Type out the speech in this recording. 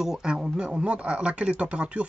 1. On demande à laquelle des températures.